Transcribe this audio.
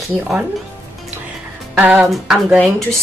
On. I'm going to